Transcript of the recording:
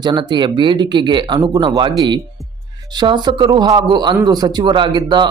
ಜನತೆಯ ಬೇಡಿಕೆಗೆ ಅನುಗುಣವಾಗಿ ಶಾಸಕರು ಹಾಗೂ ಅಂದು ಸಚಿವರಾಗಿದ್ದ